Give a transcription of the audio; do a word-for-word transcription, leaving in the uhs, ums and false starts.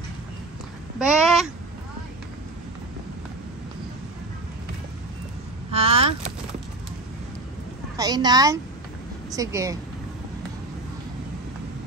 Be! Ha? Kainan? Sige.